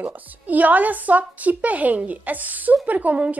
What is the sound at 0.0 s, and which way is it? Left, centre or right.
A woman's voice, right.